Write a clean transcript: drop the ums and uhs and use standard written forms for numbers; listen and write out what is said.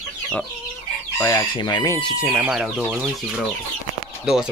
Ăia cei mai mici și cei mai mari au 2 luni și vreo 2.